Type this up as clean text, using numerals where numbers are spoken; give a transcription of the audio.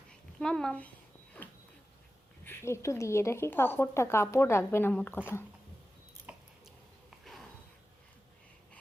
মাম্মাম একটু দিয়ে রাখি কাপড়টা, কাপড় রাখবে না মোট কথা।